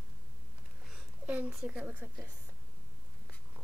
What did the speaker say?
And Secret looks like this.